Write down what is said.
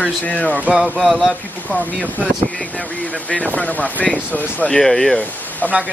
Person or blah, blah, blah. A lot of people call me a pussy. Ain't never even been in front of my face. So it's like, I'm not